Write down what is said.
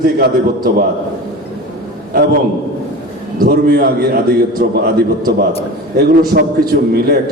আধিপত্যবাদ এবং ধর্মীয় আধিপত্যবাদ, এগুলো সবকিছু মিলে।